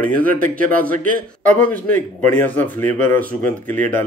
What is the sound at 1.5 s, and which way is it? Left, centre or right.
Speech, centre.